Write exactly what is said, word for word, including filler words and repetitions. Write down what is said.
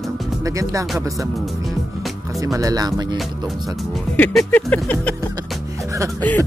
Nagandahan ka ba sa movie? Kasi malalaman niya yung totoong sagot.